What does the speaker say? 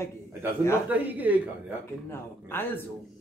Dass se noch dahin gehe kann, ja. Genau. Also,